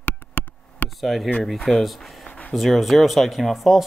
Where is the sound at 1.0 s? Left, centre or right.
Centre.